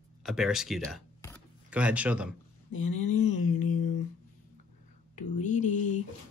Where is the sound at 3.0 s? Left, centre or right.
Left.